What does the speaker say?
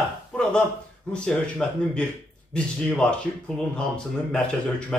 Burada Rusiya hökumətinin bir bicliyi var ki, pulun hamısını mərkəzi hökumət